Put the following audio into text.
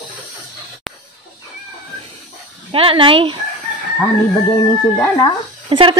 Kana, Nay. Ani bagay ni sudan ah. Ang sarap.